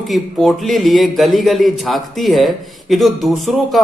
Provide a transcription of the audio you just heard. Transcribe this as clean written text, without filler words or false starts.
की पोटली लिए गली गली झांकती है, ये जो दूसरों का।